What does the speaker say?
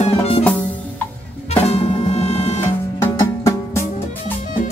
(no speech)